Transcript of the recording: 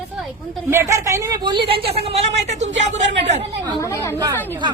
ऐकून तरी. मॅटर काही नाही, मी बोलली त्यांच्या संग, मला माहिती आहे तुमच्या अगोदर मॅटर. मला यांनी सांगितलं.